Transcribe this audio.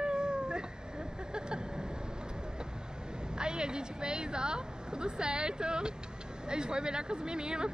Aí a gente fez, ó, tudo certo. A gente foi melhor que os meninos.